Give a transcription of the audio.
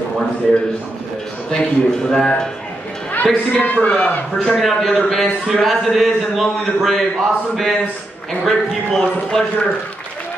Wednesday or something today. So thank you for that. Thanks again for checking out the other bands too, As It Is and Lonely the Brave. Awesome bands and great people. It's a pleasure.